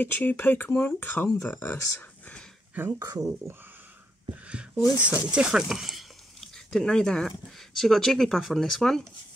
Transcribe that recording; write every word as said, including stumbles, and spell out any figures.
Pikachu Pokemon Converse. How cool. Oh, it's slightly different. Didn't know that. So you've got Jigglypuff on this one.